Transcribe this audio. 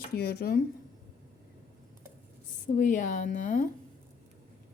Ekliyorum. Sıvı yağını.